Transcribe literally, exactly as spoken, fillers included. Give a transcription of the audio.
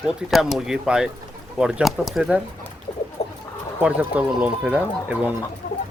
প্রতিটা মুরগির পায়ে পর্যাপ্ত ফেদার, পর্যাপ্ত লোম ফেদার এবং।